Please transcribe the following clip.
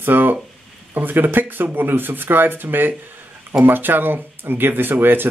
So I'm just going to pick someone who subscribes to me on my channel and give this away to